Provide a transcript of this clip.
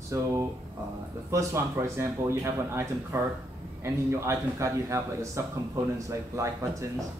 So the first one, for example, you have an item card, and in your item card you have like a subcomponents like buttons.